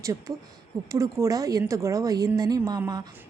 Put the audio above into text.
చెప్పు? ఇప్పుడు కూడా ఇంత గొడవ అయిందని మా.